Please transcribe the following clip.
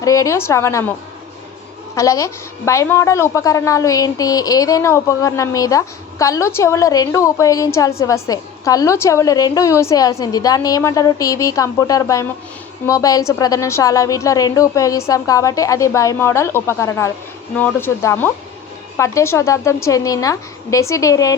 Radio శ్రవణము. అలాగే బైమోడల్ ఉపకరణాలు ఏంటి? ఏదైనా ఉపకరణం మీద కళ్ళు చెవులు రెండు ఉపయోగించాల్సి వస్తే, కళ్ళు చెవులు రెండు యూజ్ చేయాల్సింది, దాన్ని ఏమంటారు? TV, computer, mobiles, ప్రదర్శనశాల, వీటిలో రెండు ఉపయోగిస్తాం కాబట్టి అది బైమోడల్ ఉపకరణాలు. నోటు చూద్దాము. 18వ శతాబ్దం చెందిన డెసిడెరియన్.